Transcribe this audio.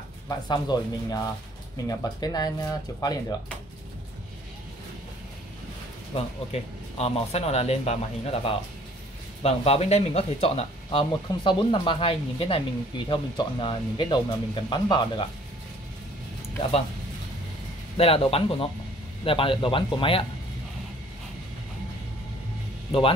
Vặn xong rồi mình bật cái này chìa khóa liền được. Vâng, ok. Màu sắc nó đã lên và màn hình nó đã vào. Vâng, vào bên đây mình có thể chọn ạ. 1064532, những cái này mình tùy theo mình chọn những cái đầu mà mình cần bắn vào được ạ. Dạ vâng. Đây là đầu bắn của nó. Đây là đầu bắn của máy ạ. Đầu bắn.